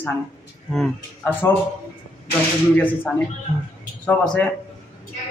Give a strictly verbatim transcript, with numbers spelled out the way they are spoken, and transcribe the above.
সানে। হুম। আর সব দর্শক মিডিয়া আছে সানে, সব আছে।